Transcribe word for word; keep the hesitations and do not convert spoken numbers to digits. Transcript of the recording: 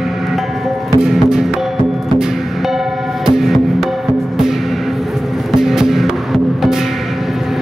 (no speech)